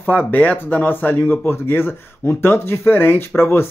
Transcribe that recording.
Alfabeto da nossa língua portuguesa, um tanto diferente para você.